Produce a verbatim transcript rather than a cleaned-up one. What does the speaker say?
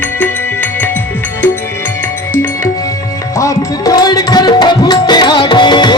हाथ जोड़कर प्रभु के आगे।